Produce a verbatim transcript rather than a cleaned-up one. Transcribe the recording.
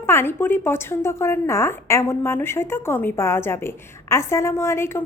পানিপুরি পছন্দ করেন না এমন মানুষ হয়তো কমই পাওয়া যাবে। আসসালামু আলাইকুম।